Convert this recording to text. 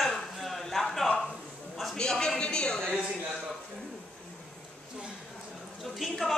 Laptop must be Make a video. Using laptop. So think about.